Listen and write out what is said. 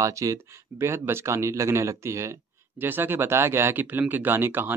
बातचीत बेहद बचकानी लगने लगती है। जैसा कि बताया गया है कि फिल्म के गाने कहानी।